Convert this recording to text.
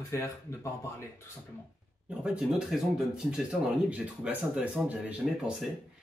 Préfère ne pas en parler, tout simplement. Et en fait, il y a une autre raison que donne Tim Chester dans le livre que j'ai trouvé assez intéressante, j'y avais jamais pensé.